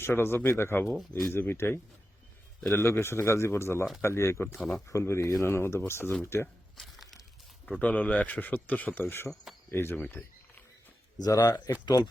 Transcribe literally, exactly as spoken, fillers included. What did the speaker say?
সেটা জমি দেখাবো। এই জমিটাই, এটা লোকেশন গাজীপুর জেলা, কালিয়াকৈর থানা, ফুলবাড়ি ইউনিয়নের মধ্যে পড়ছে জমিটা। টোটাল হলো একশো সত্তর শতাংশ এই জমিটাই। যারা একটু অল্প।